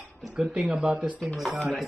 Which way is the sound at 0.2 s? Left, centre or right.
Centre.